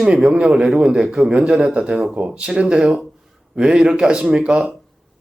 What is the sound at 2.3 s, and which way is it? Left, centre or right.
Speech, centre.